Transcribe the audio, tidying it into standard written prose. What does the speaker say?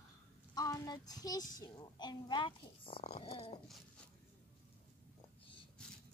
On a tissue and wrap it.